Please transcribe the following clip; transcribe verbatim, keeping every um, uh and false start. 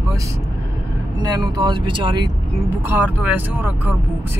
बस नैनू तो आज बेचारी बुखार तो ऐसे हो रखा और भूख से।